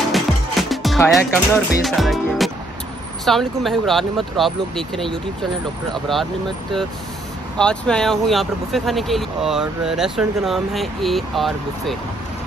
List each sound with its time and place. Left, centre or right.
0.1 s music: centre
3.3 s speech: centre
7.5 s speech: centre